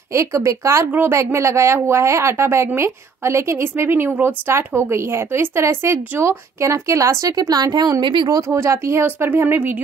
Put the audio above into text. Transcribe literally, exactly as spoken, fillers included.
एक बेकार grow bag में लगाया हुआ है, आटा बैग में, और लेकिन इसमें भी new growth start हो गई है। तो इस तरह से जो केनफ के लास्ट ईयर के प्लांट हैं उनमें भी ग्रोथ हो जाती है, उस पर भी हमने वीडियो।